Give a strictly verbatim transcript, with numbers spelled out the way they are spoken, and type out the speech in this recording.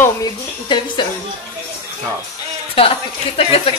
Amigo, entrevistando. Tá. Tá, quem tá com essa